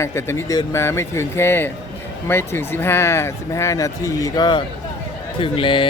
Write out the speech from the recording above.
แต่ตอนนี้เดินมาไม่ถึงแค่ ไม่ถึง15 นาทีก็ ถึงแล้ว